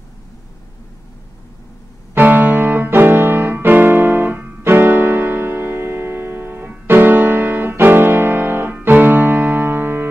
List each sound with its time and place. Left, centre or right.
2.1 s music: right